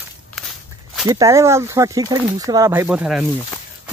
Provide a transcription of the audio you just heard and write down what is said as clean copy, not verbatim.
ये पहले वाला थोड़ा ठीक था, लेकिन दूसरे वाला भाई बहुत हरामी है।